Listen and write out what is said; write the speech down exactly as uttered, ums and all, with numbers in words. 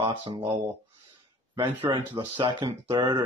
Boston Lowell. Venture into the second, third, or